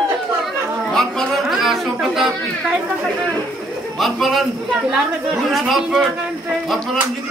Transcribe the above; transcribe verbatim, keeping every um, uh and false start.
Wanparan Takaso Patapi. Wanparan Bruce Robert. Wanparan.